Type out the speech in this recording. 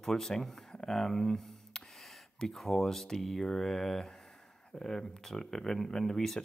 Pulsing, because when the reset.